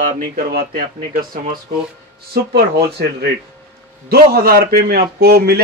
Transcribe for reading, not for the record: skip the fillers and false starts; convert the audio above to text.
नहीं करवाते हैं अपने कस्टमर्स को। Super wholesale rate 2000 रुपए में आपको मिले।